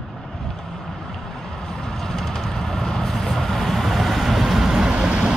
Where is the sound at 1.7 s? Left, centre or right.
Centre.